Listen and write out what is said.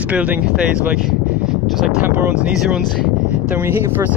Building phase of like just like tempo runs and easy runs. Then when you hit your first